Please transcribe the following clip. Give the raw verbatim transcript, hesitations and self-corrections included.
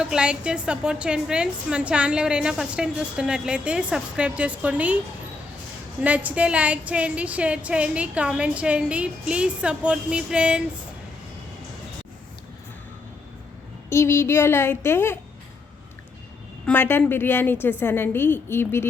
ఒక లైక్ చేసి సపోర్ట్ చేయండి ఫ్రెండ్స్. మన ఛానల్ ఎవరైనా ఫస్ట్ టైం చూస్తున్నట్లయితే సబ్స్క్రైబ్ చేసుకోండి. నచ్చితే లైక్ చేయండి, షేర్ చేయండి, కామెంట్ చేయండి. Please support me friends. ఈ వీడియోలో అయితే మటన్ బిర్యానీ చేశానండి. ఈ బిర్యానీ.